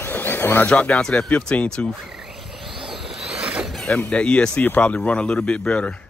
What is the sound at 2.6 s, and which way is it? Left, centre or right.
Vehicle, centre.